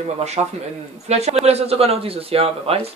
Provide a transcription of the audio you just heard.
Irgendwann mal schaffen. Vielleicht schaffen wir das ja sogar noch dieses Jahr, wer weiß.